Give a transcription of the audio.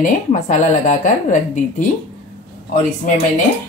मैंने मसाला लगाकर रख दी थी और इसमें मैंने।